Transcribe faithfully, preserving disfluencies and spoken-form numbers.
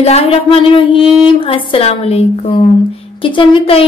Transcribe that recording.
बिस्मिल्लाहिर्रहमानिर्रहीम। अस्सलाम वालेकुम। Kitchen with.